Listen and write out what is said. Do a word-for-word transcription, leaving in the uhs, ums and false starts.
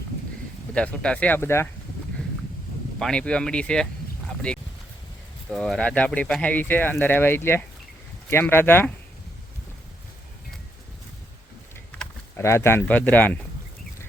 બધા છૂટા છે. આ બધા પાણી પીવા મળી છે આપણી. તો રાધા આપણી પાસે આવી છે અંદર આવ્યા એટલે. કેમ રાધા? રાધાન ભદ્રાન.